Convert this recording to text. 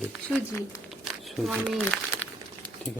সুজি। সুজি। তোমার মেয়ে। ঠিক।